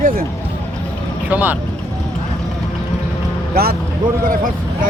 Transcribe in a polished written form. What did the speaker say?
সমান। দাঁত গরু করে।